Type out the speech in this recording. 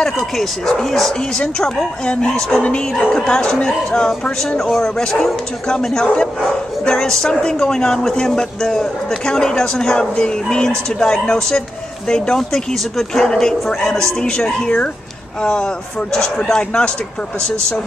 Medical cases. He's in trouble and he's going to need a compassionate person or a rescue to come and help him. There is something going on with him, but the county doesn't have the means to diagnose it. They don't think he's a good candidate for anesthesia here, for diagnostic purposes. So.